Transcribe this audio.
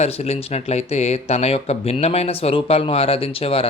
పరిశీలించినట్లయితే తన యొక్క భిన్నమైన స్వరూపాలను ఆరాధించే వారు.